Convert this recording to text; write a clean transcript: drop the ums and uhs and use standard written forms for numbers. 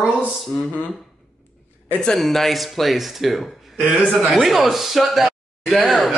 Mm-hmm. It's a nice place too. It is a nice place. We gonna shut that down.